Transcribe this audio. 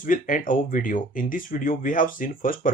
Will end our video. In this video we have seen first.